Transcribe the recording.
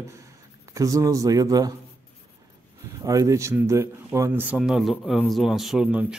Kızınızla ya da aile içinde olan insanlarla aranızda olan sorunların